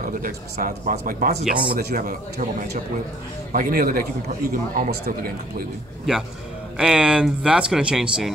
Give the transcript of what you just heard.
Other decks besides Bots. Like Bots is the only one that you have a terrible matchup with. Like any other deck, you can almost tilt the game completely. Yeah, and that's going to change soon.